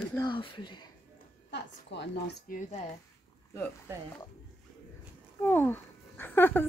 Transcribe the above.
Lovely. That's quite a nice view there. Look there. Oh.